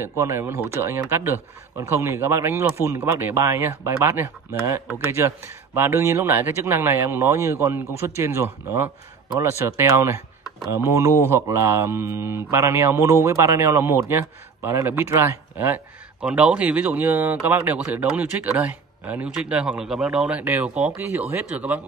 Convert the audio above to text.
Con này vẫn hỗ trợ anh em cắt được. Còn không thì các bác đánh loa full các bác để bài nhá, bypass nhá. Đấy, ok chưa? Và đương nhiên lúc nãy cái chức năng này em nói như con công suất trên rồi. Đó, nó là stereo này, mono hoặc là parallel, mono với parallel là một nhá. Và đây là bit right. Đấy. Còn đấu thì ví dụ như các bác đều có thể đấu new trick ở đây. Đấy, new trick đây hoặc là các bác đấu đây đều có ký hiệu hết rồi các bác.